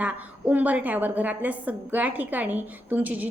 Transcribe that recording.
उंबरठ्यावर, घरातल्या सगळ्या ठिकाणी तुमची जी.